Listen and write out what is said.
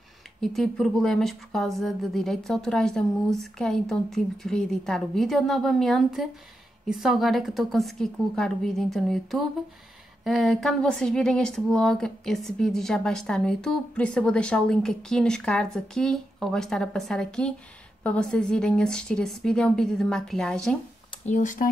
E tive problemas por causa de direitos autorais da música, então tive que reeditar o vídeo novamente. E só agora é que estou a conseguir colocar o vídeo então no YouTube. Quando vocês virem este vlog, esse vídeo já vai estar no YouTube, por isso eu vou deixar o link aqui nos cards aqui, ou vai estar a passar aqui, para vocês irem assistir esse vídeo. É um vídeo de maquilhagem e ele está